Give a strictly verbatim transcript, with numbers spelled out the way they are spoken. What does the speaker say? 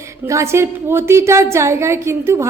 গাছের প্রতিটা জায়গায় কিন্তু।